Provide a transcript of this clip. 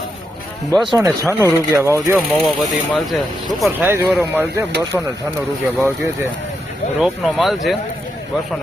296 રૂપિયા ભાવ થયો. મવાપતિ માલ છે, સુપર સાઇઝ વાળો માલ છે. 296 રૂપિયા ભાવ થયો છે. રોપનો માલ છે, 200.